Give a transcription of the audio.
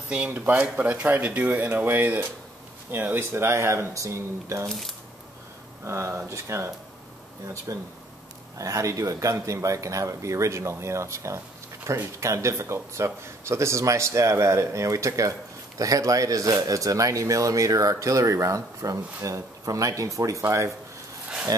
Themed bike, but I tried to do it in a way that, you know, at least that I haven't seen done. Just kind of, you know, it's been, how do you do a gun themed bike and have it be original? You know, it's kind of pretty kind of difficult. So this is my stab at it. You know, we took the headlight is a 90 millimeter artillery round from 1945.